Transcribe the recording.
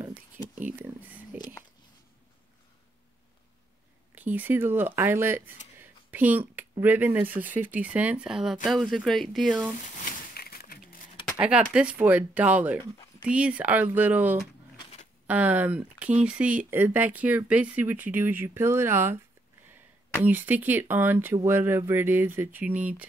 If you can even see. Can you see the little eyelets? Pink ribbon. This was 50 cents. I thought that was a great deal. I got this for $1. These are little, can you see back here? Basically what you do is you peel it off and you stick it on to whatever it is that you need.